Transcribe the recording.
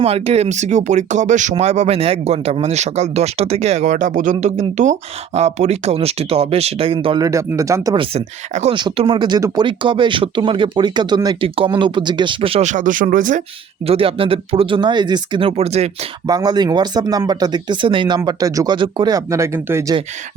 মার্কের এমসিকিউ পরীক্ষা হবে, সময় পাবেন 1 ঘন্টা, মানে সকাল 10টা থেকে 11টা পর্যন্ত কিন্তু পরীক্ষা অনুষ্ঠিত হবে, সেটা কিন্তু অলরেডি আপনারা জানতে পারছেন। এখন 70 মার্কের যেহেতু পরীক্ষা হবে, এই 70 মার্কের পরীক্ষার জন্য একটি কমন উপযোগী স্পেশাল সাজেশন রয়েছে। যদি আপনাদের প্রয়োজন হয়, এই যে স্ক্রিনের উপর যে বাংলা লিঙ্ক হোয়াটসঅ্যাপ নাম্বারটা দেখতেছেন, এই নাম্বারটায় যোগাযোগ করে আপনারা কিন্তু এই যে